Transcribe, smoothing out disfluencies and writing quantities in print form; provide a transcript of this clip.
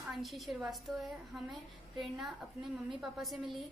अंशी श्रीवास्तव है। हमें प्रेरणा अपने मम्मी पापा से मिली।